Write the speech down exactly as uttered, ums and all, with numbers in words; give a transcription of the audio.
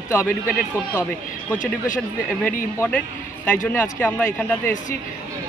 হবে, এডুকেটেড করতে হবে। Coach education very important. তাই জন্য আজকে আমরা এখানটাতে এসেছি।